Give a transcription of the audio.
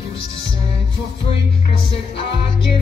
Used to sing for free. I said I can.